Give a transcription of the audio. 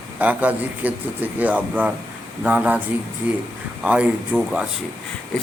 একাধিক ক্ষেত্র থেকে আপনার নানা দিক দিয়ে আয়ের যোগ আছে।